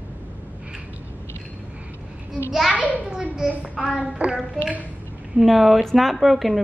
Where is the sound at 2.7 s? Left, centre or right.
Left.